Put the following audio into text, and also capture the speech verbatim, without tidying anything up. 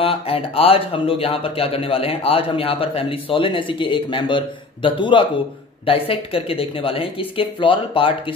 And आज हम लोग यहाँ पर क्या करने वाले हैं, आज हम यहाँ पर फैमिली सोलेनेसी के एक मेंबर धतूरा को डाइसेक्ट करके देखने वाले हैं कि इसके फ्लोरल पार्ट किस।